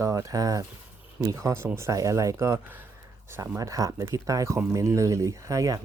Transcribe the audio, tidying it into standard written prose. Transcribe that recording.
ก็ถ้า มีข้อสงสัยอะไรก็ สามารถถามได้ที่ใต้คอมเมนต์เลย หรือถ้าอยาก